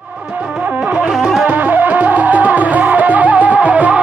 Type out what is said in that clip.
(no speech)